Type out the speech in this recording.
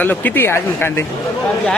Hello, किती आहे अजून कांदे?